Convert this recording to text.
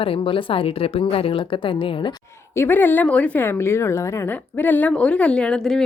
പറയും പോലെ സാരി ഡ്രേപ്പിങ് കാര്യങ്ങളൊക്കെ തന്നെയാണ്. ഇവരെല്ലാം ഒരു ഫാമിലിയിലുള്ളവരാണ്. ഇവരെല്ലാം ഒരു കല്യാണത്തിന്.